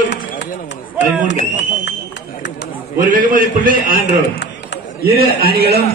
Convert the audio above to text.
13. ஒரு வெகுமதி புள்ளி ஆண்ட்ரோ. இரு அணிகளும்.